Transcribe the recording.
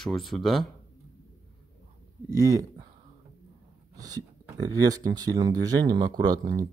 Вот сюда. И резким сильным движением, аккуратно, не